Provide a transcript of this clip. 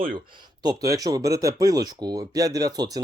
Тобто, якщо ви берете пилочку, 5900 ціна.